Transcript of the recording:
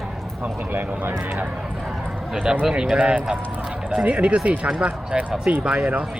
ความแข็งแรงประมาณนี้ครับเดี๋ยวจะเพิ่มอีกก็ได้ครับอีกก็ได้ ทีนี้อันนี้คือ 4 ชั้นป่ะ ใช่ครับ 4ใบอะเนาะ